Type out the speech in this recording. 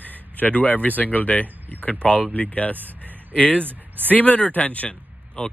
which I do every single day, you can probably guess, is semen retention.